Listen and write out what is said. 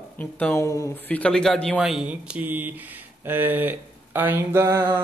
Então fica ligadinho aí que ainda.